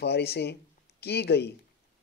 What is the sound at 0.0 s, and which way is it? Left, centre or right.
Speech, left.